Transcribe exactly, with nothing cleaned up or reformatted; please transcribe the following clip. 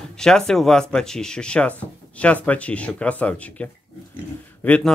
Сейчас и у вас почищу. Сейчас. Сейчас почищу, красавчики. Видно.